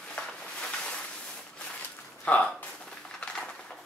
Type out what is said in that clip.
Huh.